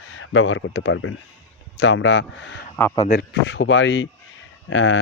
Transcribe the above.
ব্যবহার করতে পারবেন। তো আমরা আপনাদের সবারই।